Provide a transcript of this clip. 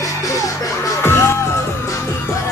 From the East Coast, mommy, but